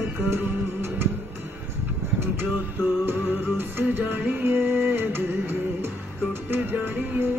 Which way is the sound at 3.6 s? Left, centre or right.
Right.